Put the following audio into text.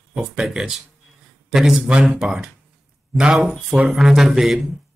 of package. That is one part. Now for another way.